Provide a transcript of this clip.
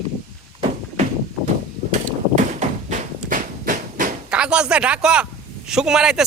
কাগজ দে ঢাকো, সুকুমার আইতেছে।